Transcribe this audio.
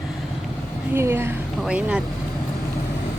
Yeah, why not?